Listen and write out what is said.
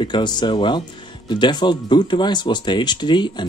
Because, well, the default boot device was the HDD and